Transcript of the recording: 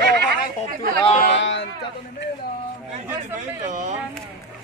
Kha hawp tur.